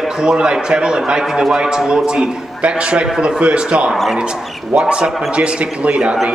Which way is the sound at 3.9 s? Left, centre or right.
Centre.